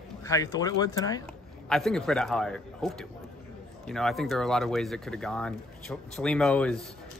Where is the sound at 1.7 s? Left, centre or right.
Centre.